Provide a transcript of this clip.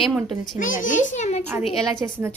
ఏముంటుంది చిన్నది, అది ఎలా చేసిందో.